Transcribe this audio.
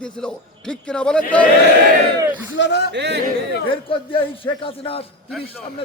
দিয়েছিল, ঠিক কিনা বলেন তো? দিছিল না? বের করে দিয়ে এই শেখ হাসিনা টিভির সামনে।